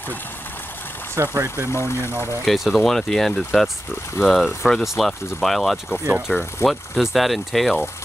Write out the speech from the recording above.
To separate the ammonia and all that. Okay, so the one at the end, that's the furthest left is a biological filter. What does that entail?